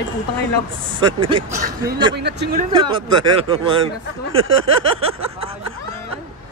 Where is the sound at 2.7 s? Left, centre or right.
Centre.